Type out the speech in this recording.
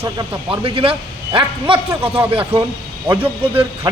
সরকার তা পারবে কিনা। একমাত্র কথা হবে এখন অযোগ্যদের।